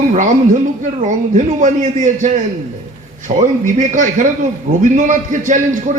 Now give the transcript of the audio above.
রামধেনুকে রংধেনু বানিয়ে দিয়েছেন স্বয়ং বিবেকা। এখানে তো রবীন্দ্রনাথকে চ্যালেঞ্জ করে।